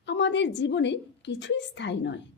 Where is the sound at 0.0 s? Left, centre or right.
Left.